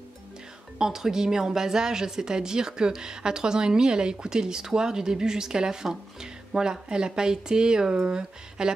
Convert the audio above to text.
Entre guillemets en bas âge, c'est-à-dire que à 3 ans et demi, elle a écouté l'histoire du début jusqu'à la fin. Voilà, elle n'a pas été, elle a